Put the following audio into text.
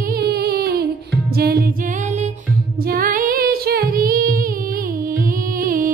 जल जल जाए शरीर।